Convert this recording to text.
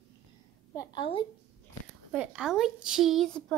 But I like cheese, but.